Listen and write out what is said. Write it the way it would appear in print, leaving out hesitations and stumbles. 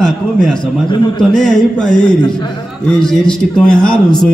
Começa, mas eu não tô nem aí pra eles. Eles que estão errados, não sou.